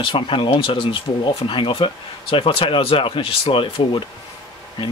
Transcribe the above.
This front panel on so it doesn't fall off and hang off it. So if I take those out, I can actually slide it forward and